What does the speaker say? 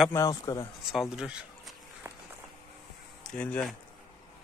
Yapma ya Oscar'a. Saldırır. Gencay.